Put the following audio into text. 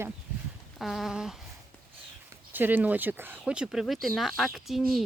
Череночок. Хочу привити на актинідію.